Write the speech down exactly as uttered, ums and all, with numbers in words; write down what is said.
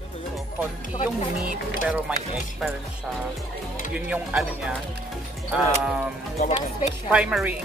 Konti yung meat, pero may egg pa rin siya. Yun yung ano niya, um, primary.